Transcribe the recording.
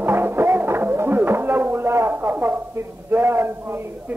لولا قصدت بجانبي.